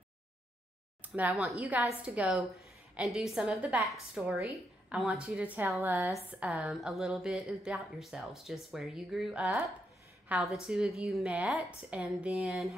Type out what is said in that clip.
But I want you guys to go and do some of the backstory. I want you to tell us a little bit about yourselves, just where you grew up, how the two of you met, and then